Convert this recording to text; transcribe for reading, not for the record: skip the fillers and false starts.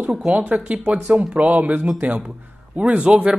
Outro contra que pode ser um pró ao mesmo tempo. O Resolve era